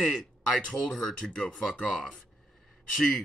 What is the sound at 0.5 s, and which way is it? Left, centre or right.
Speech, centre.